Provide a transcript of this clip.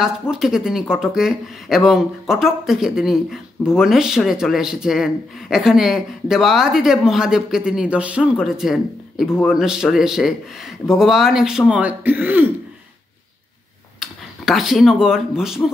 যাজপুর থেকে তিনি কটকে এবং কটক থেকে তিনি ভুবনেশ্বরে চলে এসেছেন। এখানে দেবাদিদেব মহাদেবকে তিনি দর্শন করেছেন। এই ভুবনেশ্বরে এসে ভগবান এক সময় কাশীনগর ভস্ম।